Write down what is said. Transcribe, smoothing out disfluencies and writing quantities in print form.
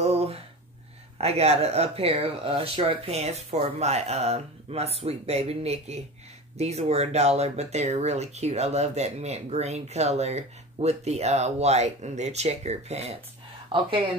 I got a pair of short pants for my sweet baby Nikki. These were $1, but they're really cute. I love that mint green color with the white and their checkered pants. Okay, and